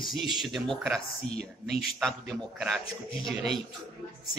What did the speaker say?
Existe democracia nem Estado democrático de direito sem